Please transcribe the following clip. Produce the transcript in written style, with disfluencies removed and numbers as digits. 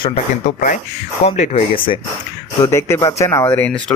কিন্তু প্রায় কমপ্লিট হয়ে গেছে। তো দেখতে পাচ্ছেন আমাদের ইনস্টল।